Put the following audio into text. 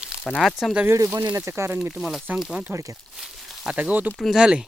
पण आज समजा व्हिडिओ बनवण्याचं कारण मी तुम्हाला सांगतो हा थोडक्यात. आता गवत उपटून झाले.